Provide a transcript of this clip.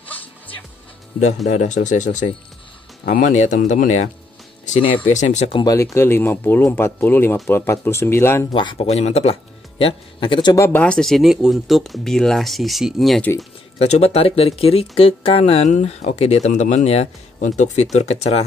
Udah selesai. Aman ya teman-teman ya. Sini FPS-nya bisa kembali ke 50, 40, 50, 49. Wah, pokoknya mantap lah ya. Nah, kita coba bahas di sini untuk bilah sisinya cuy. Kita coba tarik dari kiri ke kanan. Oke dia teman-teman ya. Untuk fitur